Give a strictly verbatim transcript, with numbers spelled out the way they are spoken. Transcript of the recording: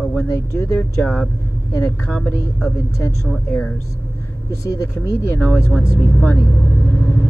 Or when they do their job in a comedy of intentional errors. You see, the comedian always wants to be funny.